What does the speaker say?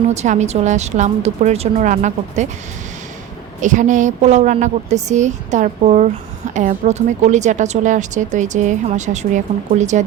হচ্ছে আমি চলে আসলাম দুপুরের জন্য রান্না করতে। এখানে পোলাও রান্না করতেছি। তারপর প্রথমে কলিজাটা চলে আসছে। তো এই যে আমার শাশুড়ি এখন কলিজা।